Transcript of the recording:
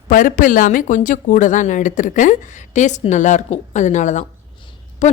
பருப்பு எல்லாமே கொஞ்சம் கூட தான் நான் எடுத்திருக்கேன். டேஸ்ட் நல்லாயிருக்கும், அதனால தான். இப்போ.